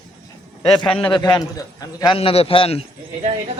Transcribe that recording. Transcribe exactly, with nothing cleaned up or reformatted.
এ fan নেবে, fan, fan নেবে, fan. এটা এটা।